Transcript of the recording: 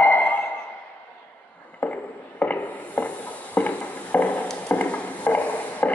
(no speech)